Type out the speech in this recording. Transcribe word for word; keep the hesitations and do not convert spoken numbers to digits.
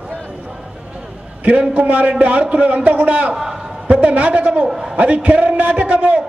కిరణ్ కుమార్ రెడ్డి ఆడుతున్నదంతా కూడా పెద్ద నాటకము, అది కిరణ్ నాటకము.